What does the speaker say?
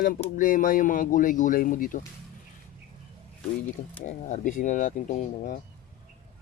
Walang problema yung mga gulay-gulay mo dito. Pwede ka. Eh, harvestin na natin tong mga.